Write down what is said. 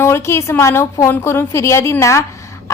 अनोळखी इसमानं फोन करून फिर्यादींना.